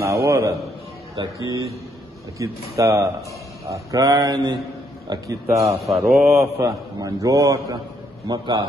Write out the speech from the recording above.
Na hora, tá aqui, aqui tá a carne, aqui tá a farofa, mandioca, macarrão.